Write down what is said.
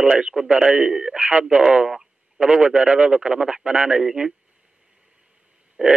La isku daray hadda oo laba wasaaradood oo kala madax banaan ay yihiin.